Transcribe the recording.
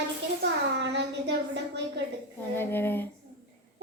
കാണാൻ ഇത് എവിടെ പോയി കിടക്കുക? കാണല്ലേ?